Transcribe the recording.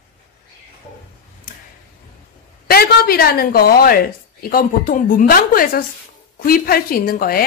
백업이라는 걸 이건 보통 문방구에서 구입할 수 있는 거예요.